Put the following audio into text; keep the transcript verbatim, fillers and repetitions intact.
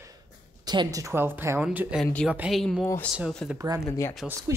ten to twelve pound, and you are paying more so for the brand than the actual squishy.